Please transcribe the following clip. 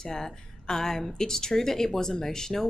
It's true that it was emotional.